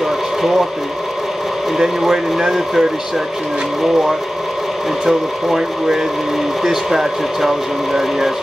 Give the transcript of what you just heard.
Starts talking, and then you wait another 30 seconds and more until the point where the dispatcher tells him that he has